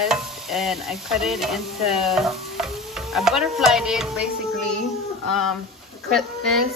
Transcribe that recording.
And I cut it into, I butterflied it basically. Cut this.